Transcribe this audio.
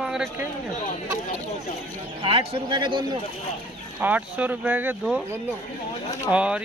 मांग रखे हैं? 800 रुपए के दोनों। 800 रुपए के दो। दोनों। और।